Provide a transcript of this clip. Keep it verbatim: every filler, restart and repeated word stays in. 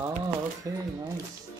Oh, okay, nice.